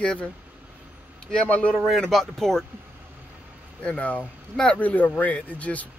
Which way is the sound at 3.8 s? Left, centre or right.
Centre.